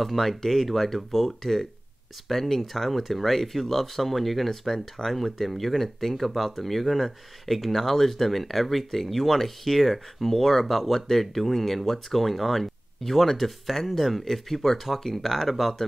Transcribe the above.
Of my day do I devote to spending time with him, right? If you love someone, you're going to spend time with them. You're going to think about them. You're going to acknowledge them in everything. You want to hear more about what they're doing and what's going on. You want to defend them if people are talking bad about them.